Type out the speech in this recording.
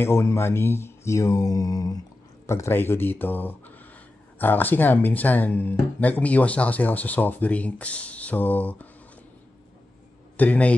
Own money yung pag-try ko dito. Kasi nga minsan nag-umiiwas na kasi ako sa soft drinks. So, trinay.